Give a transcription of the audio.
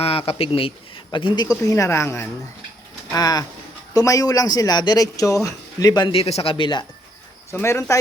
Kapigmate, pag hindi ko to hinarangan, tumayo lang sila, diretso liban dito sa kabila. So mayroon tayo.